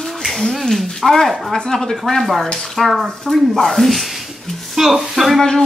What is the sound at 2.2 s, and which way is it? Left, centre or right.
A woman's voice, centre.